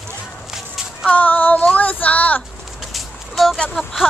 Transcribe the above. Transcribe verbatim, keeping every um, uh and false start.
Oh, Melissa! Look at the